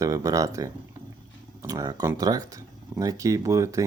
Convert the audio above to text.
Вибирати контракт, на який будете.